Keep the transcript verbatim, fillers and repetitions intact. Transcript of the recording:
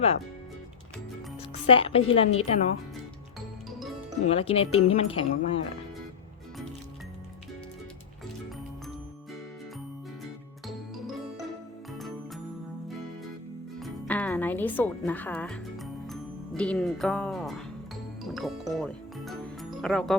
แบบ แซะไปทีละนิดอะเนาะ เหมือนเวลากินไอติมที่มันแข็งมากๆอะ อ่าในที่สุดนะคะ ดินก็ เหมือนโกโก้เลย เราก็